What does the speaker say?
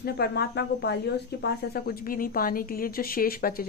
उसने परमात्मा को पा लिया, उसके पास ऐसा कुछ भी नहीं पाने के लिए जो शेष बचे।